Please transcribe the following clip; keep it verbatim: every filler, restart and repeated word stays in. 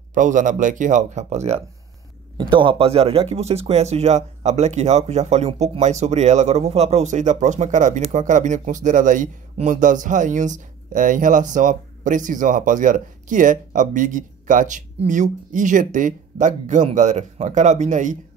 Para usar na Black Hawk, rapaziada. Então, rapaziada, já que vocês conhecem já a Black Hawk, já falei um pouco mais sobre ela. Agora eu vou falar pra vocês da próxima carabina, que é uma carabina considerada aí uma das rainhas é, em relação à precisão, rapaziada, que é a Big Cat mil I G T da Gamo, galera. Uma carabina aí.